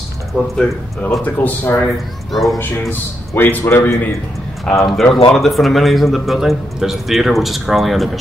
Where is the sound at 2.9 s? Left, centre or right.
Left.